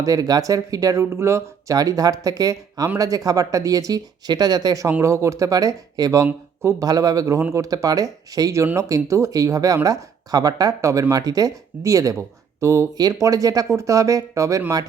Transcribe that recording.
আমাদের গাছের ফিডার রুটগুলো চারিধার থেকে আমরা যে খাবারটা দিয়েছি সেটা যাতে সংগ্রহ করতে পারে এবং খুব ভালোভাবে গ্রহণ করতে পারে, সেই জন্য কিন্তু এইভাবে আমরা খাবারটা টবের মাটিতে দিয়ে দেব। তো এরপরে যেটা করতে হবে, টবের মাটি।